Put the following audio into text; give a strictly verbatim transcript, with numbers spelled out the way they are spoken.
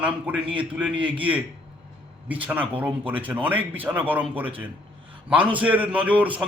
নাম করে নিয়ে তুলে নিয়ে গিয়ে বিছানা গরম করেছেন, অনেক বিছানা গরম করেছেন। মানুষের নজর।